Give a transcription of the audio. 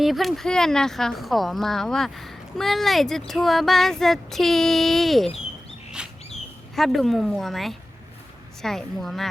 มีเพื่อนๆนะคะ ขอมาว่า เมื่อไหร่จะทัวร์บ้านสักที ภาพดูมัวมัวๆไหม ใช่มัวมาก